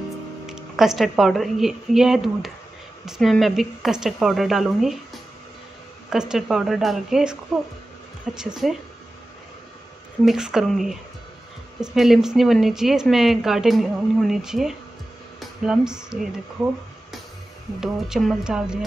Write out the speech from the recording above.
Custard powder, ये है दूध जिसमें मैं अभी कस्टर्ड पाउडर डालूँगी। कस्टर्ड पाउडर डाल के इसको अच्छे से मिक्स करूँगी। इसमें लिम्स नहीं बननी चाहिए, इसमें गांठें नहीं होनी चाहिए, लम्स। ये देखो 2 चम्मच डाल दिया।